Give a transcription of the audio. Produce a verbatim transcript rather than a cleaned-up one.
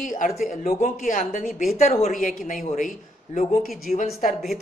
अर्थ लोगों की आमदनी बेहतर हो रही है कि नहीं हो रही, लोगों की जीवन स्तर बेहतर।